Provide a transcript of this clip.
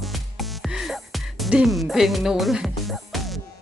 ดิ่งเพลงนู้นเลย